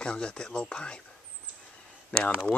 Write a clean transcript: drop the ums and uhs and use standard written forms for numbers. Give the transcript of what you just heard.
Comes out that little pipe. Now, on the